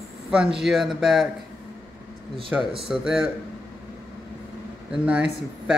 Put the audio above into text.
Fungia in the back. So they're nice and fat.